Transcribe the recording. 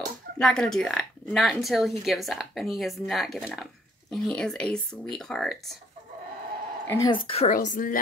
Not gonna do that. Not until he gives up, and he has not given up. And he is a sweetheart. And his curls